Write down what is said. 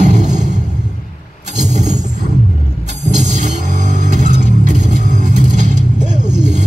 Hell yeah.